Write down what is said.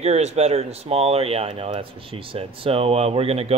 Bigger is better than smaller. Yeah, I know, that's what she said. So we're going to go.